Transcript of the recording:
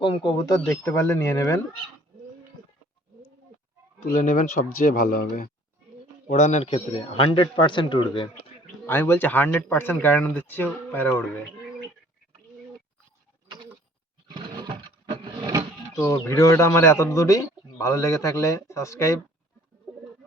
কম কবুতর দেখতে পারলে নিয়ে নেবেন, তুলে নেবেন, সবচেয়ে ভালো হবে। ওড়ানোর ক্ষেত্রে 100% উড়বে, আমি বলছি 100% গ্যারান্টি দিচ্ছি, পায়রা উড়বে। তো ভিডিওটা আমার এত দূরই, ভালো লেগে থাকলে সাবস্ক্রাইব।